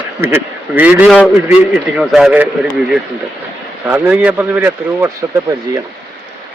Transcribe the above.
Video ഇട്ടിരിക്കണം. Sir ഒരു video ഇട്ടിട്ടുണ്ട്. സാറിന് ഞാൻ പറഞ്ഞ പോലെ എത്രയോ വർഷത്തെ പരിചയമാണ്.